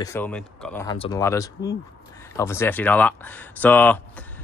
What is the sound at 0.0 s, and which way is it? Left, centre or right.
Speech, centre.